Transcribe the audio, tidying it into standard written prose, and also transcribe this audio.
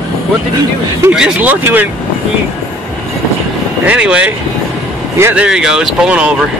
What did he do? He just looked, he went... Anyway, yeah, there he goes, pulling over.